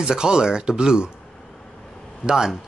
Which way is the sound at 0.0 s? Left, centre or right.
Centre.